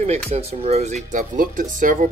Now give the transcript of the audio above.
Mix in some Rosy. I've looked at several